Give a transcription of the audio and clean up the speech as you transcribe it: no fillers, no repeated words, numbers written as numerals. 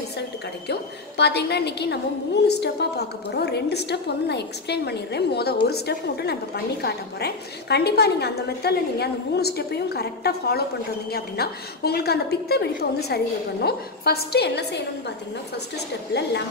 Result கிடைக்கும். பார்த்தீங்கன்னா இன்றைக்கி நம்ம 3 ஸ்டெப்பாக பார்க்க போகிறோம். 2 ஸ்டெப் வந்து நான் எக்ஸ்பிளைன் பண்ணிடுறேன். ஒரு ஸ்டெப் மட்டும் நான் இப்போ பண்ணி காட்ட போகிறேன். கண்டிப்பாக நீங்கள் அந்த மெத்தடில் நீங்கள் அந்த 3 ஸ்டெப்பையும் கரெக்டாக ஃபாலோ பண்ணுறீங்க அப்படின்னா உங்களுக்கு அந்த பித்த வெடிப்பை வந்து சரி பண்ணும். ஃபஸ்ட்டு என்ன செய்யணும்னு பார்த்தீங்கன்னா, ஃபஸ்ட்டு ஸ்டெப்பில்